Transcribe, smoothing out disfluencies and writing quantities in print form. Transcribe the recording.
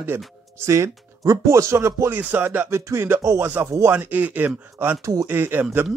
Them saying reports from the police are that between the hours of 1 a.m. and 2 a.m. the